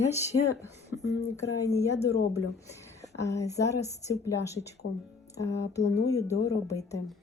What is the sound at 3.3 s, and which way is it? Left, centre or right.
A woman's voice, centre.